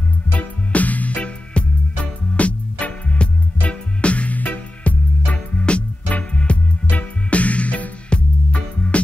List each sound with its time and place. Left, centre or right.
0.3 s music: left